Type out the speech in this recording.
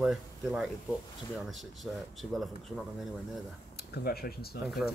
Delighted, but to be honest, it's irrelevant because we're not going anywhere near there. Congratulations tonight. Thank you very much.